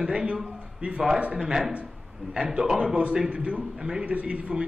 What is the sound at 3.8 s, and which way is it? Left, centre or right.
Speech, centre.